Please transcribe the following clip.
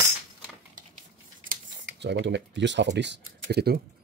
So I want to use half of this, 52.